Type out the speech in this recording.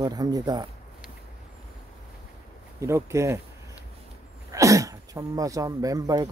합니다. 이렇게 천마산 맨발.